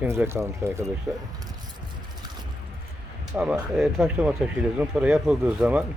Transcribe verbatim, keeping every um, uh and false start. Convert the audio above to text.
Zevkinize kalmış arkadaşlar. Ama e, taşlama taşıyla zımpara yapıldığı zaman.